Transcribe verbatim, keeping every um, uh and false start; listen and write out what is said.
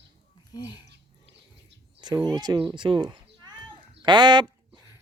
สู้สู้สู้ ครับ